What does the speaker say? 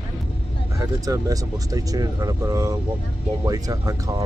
I headed to Mersin bus station and I've got a one way to Ankara.